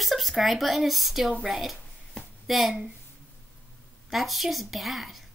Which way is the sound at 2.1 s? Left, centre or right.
Centre.